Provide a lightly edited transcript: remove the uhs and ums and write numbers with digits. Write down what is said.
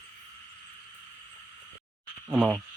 Ama.